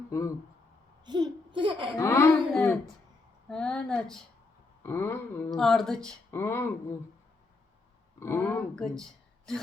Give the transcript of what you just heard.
Evet. Anaç. Ardıç. Gıç.